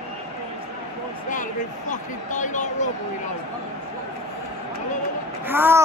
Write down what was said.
That'll be fucking daylight robbery, though. How?